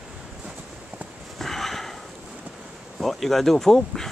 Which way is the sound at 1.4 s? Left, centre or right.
Centre.